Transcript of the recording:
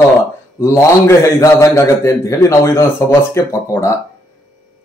Long ಇದಾದಂಗೆ ಆಗತ್ತೆ ಅಂತ ಹೇಳಿ ನಾವು ಇದನ್ನ ಸಬಾಸ್ಗೆ ಪಕೋಡ.